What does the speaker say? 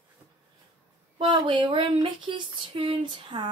Well, we were in Mickey's Toontown.